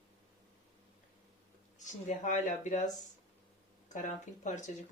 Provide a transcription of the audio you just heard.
İçinde hala biraz karanfil parçacıkları.